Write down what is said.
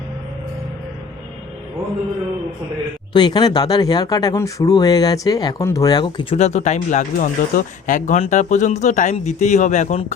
তো এখানে দাদার হেয়ার কাট এখন শুরু হয়ে গেছে। এখন ধরে রাখো কিছুটা তো টাইম লাগবে, অন্তত 1 ঘন্টা পর্যন্ত তো টাইম দিতেই হবে এখন।